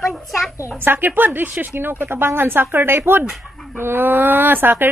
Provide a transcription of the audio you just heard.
Soccer. Soccer pod. Isus, Ginoo ko tabangan. Soccer day pod. Ah, soccer.